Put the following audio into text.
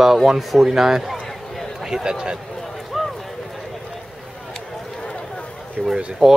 149. I hate that 10. Okay, where is he?